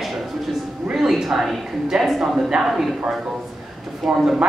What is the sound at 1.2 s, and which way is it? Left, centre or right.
A man's voice, centre.